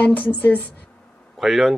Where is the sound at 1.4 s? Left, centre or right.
Centre.